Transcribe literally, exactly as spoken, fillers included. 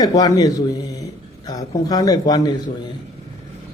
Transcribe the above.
ကွာနှစ်ဆိုရင်ဒါခွန်ခါနဲ့ကွာနှစ်ဆိုရင်။